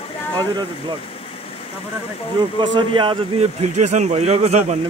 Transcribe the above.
हजुर हजुर, ब्लग यो कसरी आज यो फिल्ट्रेसन भइरहेको छ भन्ने।